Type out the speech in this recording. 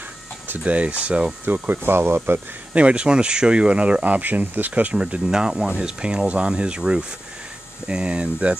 today, so do a quick follow-up. But anyway, I just wanted to show you another option. This customer did not want his panels on his roof, and that